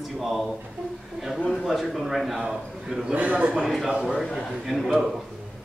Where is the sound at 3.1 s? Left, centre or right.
Right.